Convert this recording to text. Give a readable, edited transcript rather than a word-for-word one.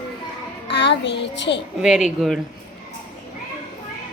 આવે છે. Very good.